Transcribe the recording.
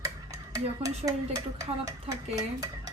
যখন শরীরটা একটু খারাপ থাকে।